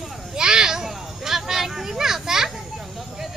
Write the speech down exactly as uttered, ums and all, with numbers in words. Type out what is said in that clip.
Não, não vai fala comigo não, tá?